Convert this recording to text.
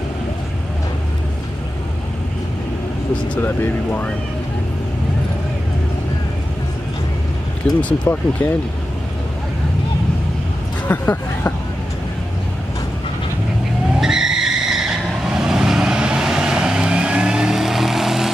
Listen to that baby whine. Give him some fucking candy.